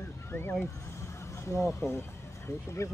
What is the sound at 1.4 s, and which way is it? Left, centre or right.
Speech, left.